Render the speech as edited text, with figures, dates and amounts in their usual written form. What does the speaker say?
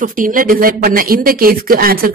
15ல decide பண்ண இந்த கேஸ்க்கு answer.